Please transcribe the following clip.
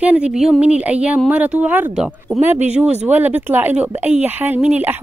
كانت بيوم من الأيام مرته وعرضه، وما بيجوز ولا بيطلع له بأي حال من الأحوال.